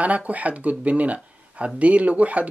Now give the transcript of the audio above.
Hana ku xadgudbinina haddii lagu.